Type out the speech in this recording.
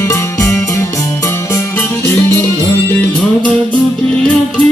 ভবে ভব।